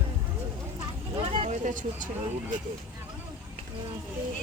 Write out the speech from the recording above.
ওইটা ছুটছে। উঠবে তো।